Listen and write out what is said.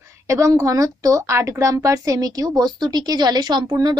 এবং ঘনত্ব 8 গ্রাম পার semi cube. বস্তুটিকে জলে সম্পূর্ণ।